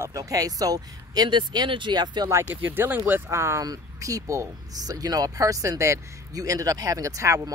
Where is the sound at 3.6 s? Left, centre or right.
Right.